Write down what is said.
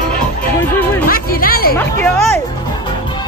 Vui, vui, vui. Maki nale. Maki, oi.